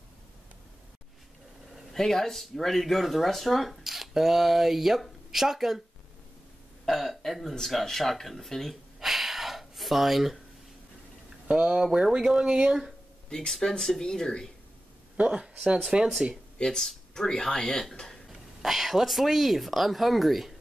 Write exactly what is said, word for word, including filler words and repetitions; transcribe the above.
Hey guys, you ready to go to the restaurant? Uh, yep. Shotgun. Uh, Edmund's got shotgun, Finney. Fine. Uh, where are we going again? The expensive eatery. Oh, sounds fancy. It's pretty high end. Let's leave. I'm hungry.